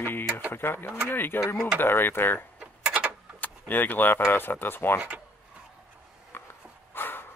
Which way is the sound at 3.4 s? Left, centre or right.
Left.